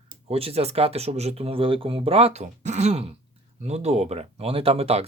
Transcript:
Хочеться сказати, щоб вже тому великому брату. Ну добре, вони там і так.